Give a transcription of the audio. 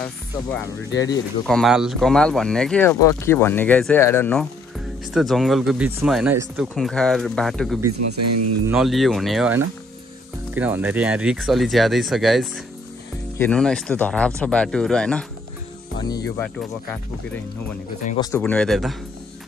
अब हाम्रो ड्याडीहरूको कमाल कमाल भन्ने कि अब के भन्ने गाइस चाहिँ, I don't know. यस्तो जङ्गलको बिचमा होइन, यस्तो खुङ्खार बाटोको बिचमा चाहिँ नलिए हुने हो होइन, किन भन्दाखेरि यहाँ रिक्स अलि ज्यादै छ गाइस। हेर्नु न, यस्तो धराप छ बाटोहरू होइन। अनि यो बाटो अब काठ बोकेर हिँड्नु भनेको चाहिँ कस्तो पुग्ने वेदर त।